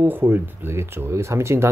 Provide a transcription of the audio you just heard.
hold도 되겠죠. 여기 3인칭.